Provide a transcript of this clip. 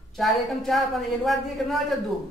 4 एकम 4, अपन एक बार दिए कितना बचा 2।